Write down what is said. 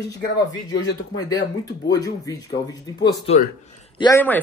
A gente grava vídeo e hoje eu tô com uma ideia muito boa de um vídeo, que é o vídeo do impostor. E aí, mãe?